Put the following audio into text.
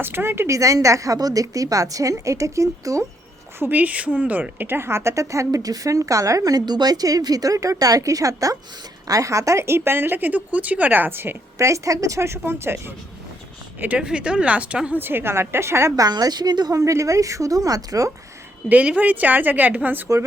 Last একটা design দেখাবো, দেখতেই পাচ্ছেন এটা কিন্তু খুবই সুন্দর। এটা হাতাটা থাকবে ডিফারেন্ট কালার, মানে দুবাই চেরির ভিতরে, এটাও টার্কিশ হাতা। আর হাতার এই প্যানেলটা কিন্তু কুচি করা আছে। প্রাইস থাকবে 650। এটার ভিতর লাস্ট অন হচ্ছে এই কালারটা। সারা বাংলাদেশে কিন্তু হোম ডেলিভারি, শুধুমাত্র ডেলিভারি চার্জ আগে অ্যাডভান্স করবেন।